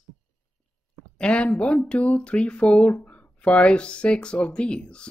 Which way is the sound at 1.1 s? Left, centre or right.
Centre.